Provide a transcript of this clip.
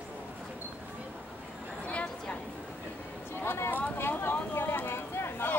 其他的。